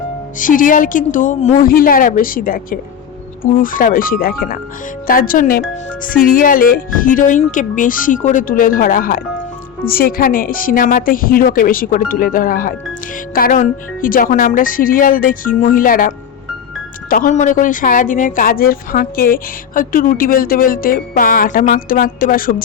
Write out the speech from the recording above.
Serial কিন্তু মহিলারা বেশি দেখে, পুরুষরা বেশি দেখে না। তার জন্যে সিরিয়ালে হিরোইনকে বেশি করে তুলে ধরা হয়, যেখানে সিনেমাতে হিরোকে বেশি করে তুলে ধরা হয়। কারণ যখন আমরা সিরিয়াল দেখি মহিলারা, তখন মনে করি সারাদিনের কাজের ফাঁকে একটু রুটি বেলতে বেলতে বা আটা মাখতে মাখতে বা সবজি।